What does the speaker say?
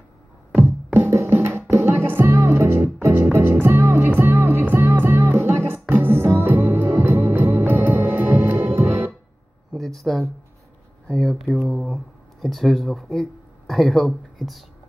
Like a sound, but you sound, you sound, you sound, sound like a song. And it's done. I hope it's useful. I hope it's.